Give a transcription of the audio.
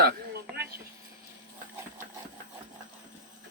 О, бачиш?